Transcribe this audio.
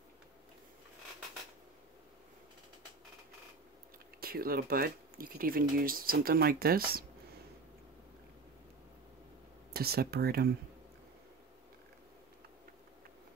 Cute little bud. You could even use something like this to separate them.